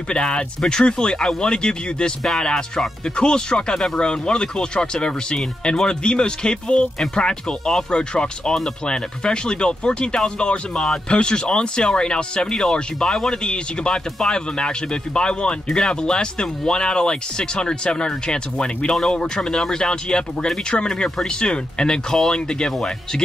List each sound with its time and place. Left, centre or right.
0.1 s speech: centre